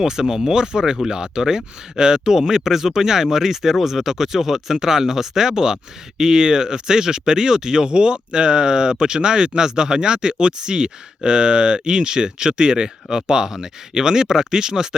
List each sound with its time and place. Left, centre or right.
0.0 s speech: right